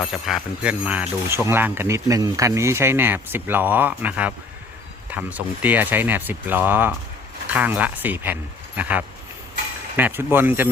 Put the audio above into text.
เราจะพาเพื่อนๆมาดูช่วงล่างกันนิดนึง คันนี้ใช้แหนบ 10 ล้อนะครับ ทำทรงเตี้ยใช้แหนบ 10 ล้อข้างละ 4 แผ่นนะครับ แหนบชุดบนจะ